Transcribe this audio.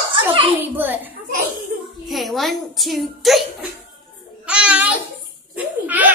Your booty butt. Okay. Okay, 1, 2, 3. Hi.